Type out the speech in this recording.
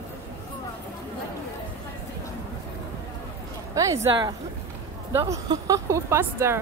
Where is Zara? No, we'll pass Zara.